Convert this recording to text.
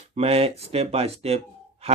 मैं step by step.